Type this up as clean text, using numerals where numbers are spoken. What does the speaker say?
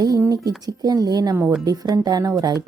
இன்றைக்கி சிக்கன்லேயே நம்ம ஒரு டிஃப்ரெண்ட்டான ஒரு ஐட்டம்.